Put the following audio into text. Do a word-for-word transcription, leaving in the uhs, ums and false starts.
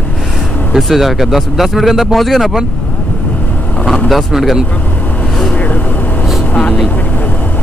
इससे जाकर दस दस मिनट के अंदर पहुंच गए ना अपन। हाँ, दस मिनट के अंदर।